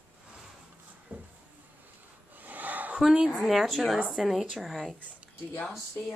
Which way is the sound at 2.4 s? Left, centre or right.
Right.